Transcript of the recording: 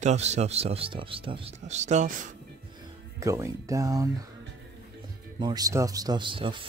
Stuff, stuff, stuff, stuff, stuff, stuff, stuff. Going down. More stuff, stuff, stuff.